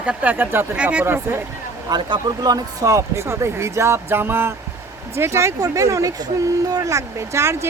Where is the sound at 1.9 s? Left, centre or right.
Right.